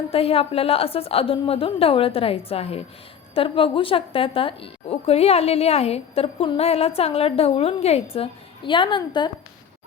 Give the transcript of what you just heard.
तर हे आपल्याला असंच अधूनमधून ढवळत राहायचं आहे. तर बघू शकता आता उकळी आलेली आहे. तर पुन्हा याला चांगलं ढवळून घ्यायचं. यानंतर.